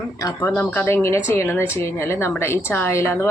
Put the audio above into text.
അപ്പോൾ നമുക്കതെങ്ങനെ ചെയ്യണമെന്ന് വെച്ച് കഴിഞ്ഞാൽ നമ്മുടെ ഈ ചായല എന്ന്